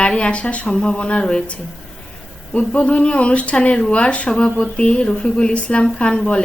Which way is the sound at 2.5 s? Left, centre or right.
Left.